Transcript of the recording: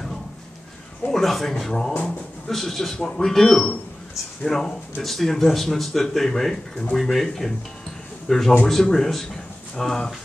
Oh, nothing's wrong. This is just what we do. You know, it's the investments that they make and we make, and there's always a risk.